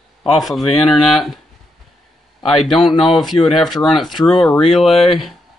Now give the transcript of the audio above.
off of the internet. I don't know if you would have to run it through a relay.